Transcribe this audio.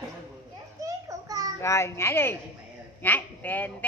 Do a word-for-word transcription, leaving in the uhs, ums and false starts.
Rồi nhảy đi. Nhảy. Ten.